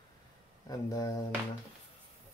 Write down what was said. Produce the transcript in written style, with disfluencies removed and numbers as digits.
And then